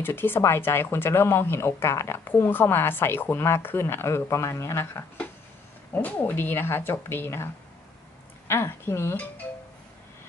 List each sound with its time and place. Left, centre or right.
0.0 s speech: left
5.9 s speech: left
8.5 s speech: left